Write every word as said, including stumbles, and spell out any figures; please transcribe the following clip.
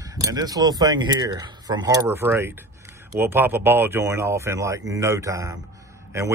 And this little thing here from Harbor Freight will pop a ball joint off in like no time. And we